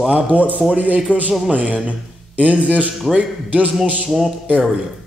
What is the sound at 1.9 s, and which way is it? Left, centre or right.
A man's voice, right.